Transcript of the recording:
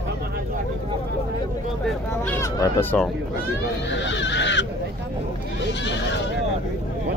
Vai, pessoal.